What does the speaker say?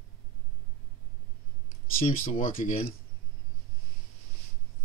Seems to work again.